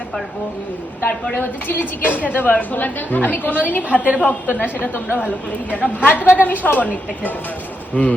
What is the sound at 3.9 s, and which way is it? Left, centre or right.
Speech, right.